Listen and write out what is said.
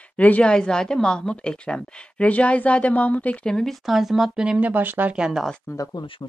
Recaizade Mahmut Ekrem. Recaizade Mahmut Ekrem'i biz Tanzimat dönemine başlarken de aslında konuşmuştuk.